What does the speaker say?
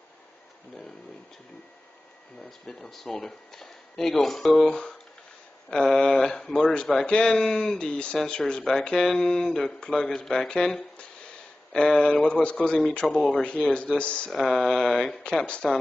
And then I'm going to do a last bit of solder. There you go. So motor's back in, the sensor's back in, the plug is back in. And what was causing me trouble over here is this capstan.